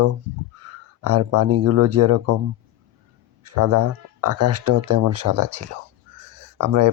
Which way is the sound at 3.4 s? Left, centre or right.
Right.